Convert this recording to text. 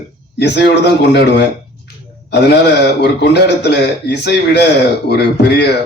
இசையோடு தான் கொண்டாடுவேன். அதனால ஒரு கொண்டாட்டத்துல இசை விட ஒரு பெரிய